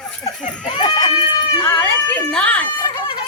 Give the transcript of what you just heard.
আরে কি নাচ।